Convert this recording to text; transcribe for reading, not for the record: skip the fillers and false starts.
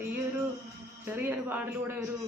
ഈ ഒരു ചെറിയ ഇടപാടിലൂടെ ഒരു